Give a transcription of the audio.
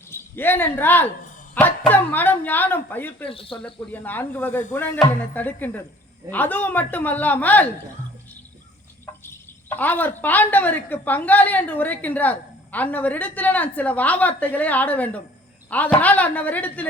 ஏனென்றால் அச்சம், மனம், ஞானம், பயிர்ப்பு என்று சொல்லக்கூடிய 4 வகை குணங்கள் என்னை தடுக்கின்றது. அதுவும் மட்டுமல்லாமல் அவர் பாண்டவருக்கு பங்காளி என்று உரைக்கின்றார். அன்னவரிடத்தில் நான் சில வார்த்தைகளை ஆட வேண்டும். அதனால் அன்னவரிடத்தில்.